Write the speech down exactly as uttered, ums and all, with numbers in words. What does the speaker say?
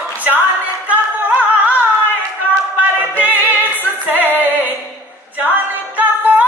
जाने कब आएगा परदेस से, जाने कब।